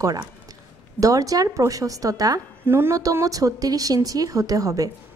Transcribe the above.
করা। দরজার প্রশস্ততা ন্যূনতম 36 ইঞ্চি হতে হবে।